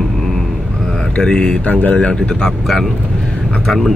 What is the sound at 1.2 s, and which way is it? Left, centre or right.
Speech, left.